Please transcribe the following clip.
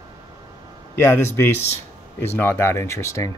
Yeah, this base is not that interesting.